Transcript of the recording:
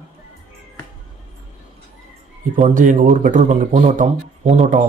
இப்போ வந்து எங்கள் ஊர் பெட்ரோல் பங்கு பூந்தோட்டம்.